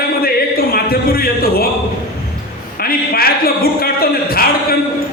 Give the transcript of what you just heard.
मध्ये एक तो माथेपुरी येतो हो आणि पायातला बूट काढतो आणि धाडकन.